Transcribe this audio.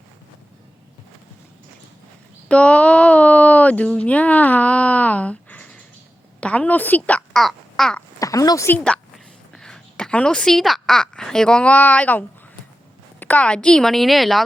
တော်သူများ ဒေါင်းလို့စီတာအာအာဒေါင်းလို့စီတာဒေါင်းလို့စီတာအာဟေကောင်ကွာအဲ့ကောင်ကလာကြည့်မနေနဲ့လာ။